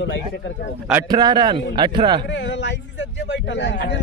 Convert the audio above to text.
18 run, 18।